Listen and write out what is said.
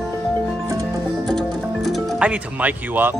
I need to mic you up.